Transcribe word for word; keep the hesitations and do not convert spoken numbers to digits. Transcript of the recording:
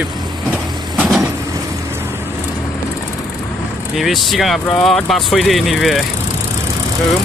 नैबे सिगाङा बिराद बारस'यो दै, नैबे। गोगोम।